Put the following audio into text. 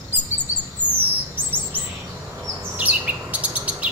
(no speech)